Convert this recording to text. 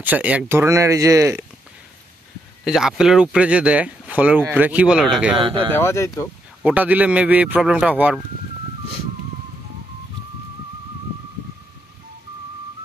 আচ্ছা, এক ধরনের এই যে আপেলের উপরে যে দেয়, ফলের উপরে, কি বলে ওটাকে? ওটা দেওয়া যায় তো। ওটা দিলে মেবি এই প্রবলেমটা হওয়ার।